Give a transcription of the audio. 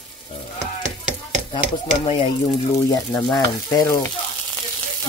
Tapos mamaya yung luya naman. Pero